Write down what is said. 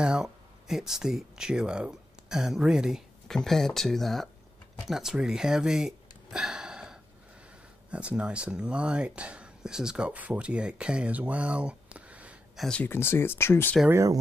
Now it's the Duo, and really compared to that, that's really heavy. That's nice and light. This has got 48K as well. As you can see, it's true stereo.